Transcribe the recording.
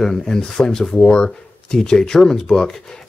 In Flames of War, DJ German's book.